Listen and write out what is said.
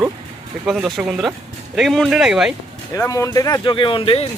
দেখতে পাচ্ছেন দর্শক বন্ধুরা, এটা কি মুন্ডি নাকি ভাই? এটা মন্ডি না, যোগী মন্ডি।